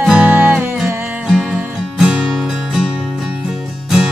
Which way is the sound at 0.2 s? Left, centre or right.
Right.